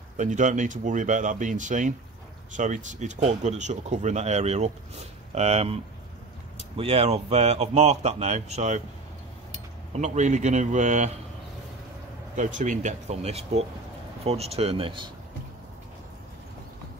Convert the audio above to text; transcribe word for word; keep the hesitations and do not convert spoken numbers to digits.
then you don't need to worry about that being seen. So it's, it's quite good at sort of covering that area up. Um, but yeah, I've, uh, I've marked that now, so I'm not really gonna uh, go too in depth on this, but if I just turn this,